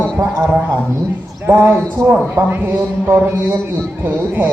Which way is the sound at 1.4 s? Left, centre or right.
Right.